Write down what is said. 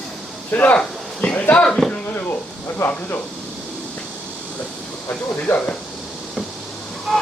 신랑 입장! 켜는 거야 이거? 아, 그거 안 켜져. 안 찍어도 되지 않아요?